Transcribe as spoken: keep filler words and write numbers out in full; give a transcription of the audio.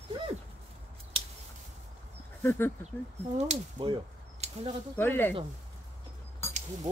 어. 뭐요? 벌레가 또 벌레. 떨어졌어.